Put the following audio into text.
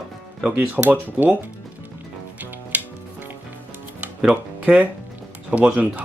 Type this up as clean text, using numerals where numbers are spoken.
여기 접어주고 이렇게 접어준.